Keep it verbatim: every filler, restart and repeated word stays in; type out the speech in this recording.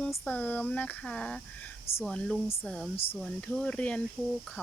งเสริมนะคะ สวนลุงเสริมสวนทุเรียนภูเขา